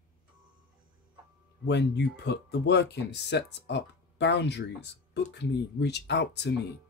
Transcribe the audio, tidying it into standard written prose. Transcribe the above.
When you put the work in, set up boundaries, book me, reach out to me.